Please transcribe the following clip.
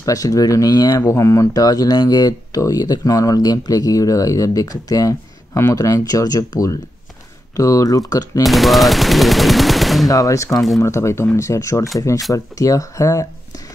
Special video नहीं है, वो हम मोन्टाज लेंगे। तो ये तक normal game play की वीडियो इधर देख सकते हैं। हम उतरे हैं जॉर्जोपोल। तो लूट करने के बाद ये लावारिस कहाँ घूम रहा था भाई, तो हमने सेट शॉट से फिनिश कर दिया है।